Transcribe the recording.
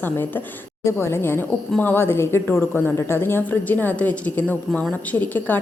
സമയത്ത് ഇതുപോലെ ഞാൻ ഉപ്പുമാവ് അതിലേക്ക് ഇട്ട് കൊടുക്കുന്നുണ്ട് കേട്ടോ. അത് ഞാൻ ഫ്രിഡ്ജിനകത്ത് വെച്ചിരിക്കുന്ന ഉപ്പുമാവാണ്. അപ്പോൾ ശരിക്കും.